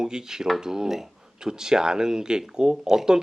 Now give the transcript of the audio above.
목이 길어도 좋지 않은 게 있고 어떤.